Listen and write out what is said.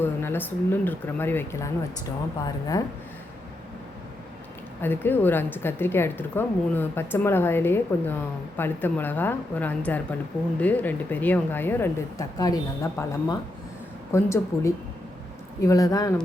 நல்லா சுள்ளுன்னு இருக்கிற மாதிரி வைக்கலான்னு வச்சிட்டோம். பாருங்கள், அதுக்கு ஒரு 5 கத்திரிக்காய் எடுத்துருக்கோம். 3 பச்சை மிளகாயிலேயே கொஞ்சம் பழுத்த மிளகா, ஒரு 5-6 பல் பூண்டு, 2 பெரிய வெங்காயம், 2 தக்காளி நல்லா பழமாக, கொஞ்சம் புளி, இவ்வளோ தான்.